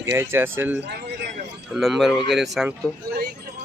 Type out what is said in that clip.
घ्यायचे असेल तर नंबर वगैरे सांगतो.